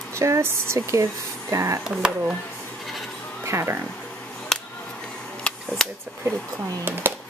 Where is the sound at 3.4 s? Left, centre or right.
Right.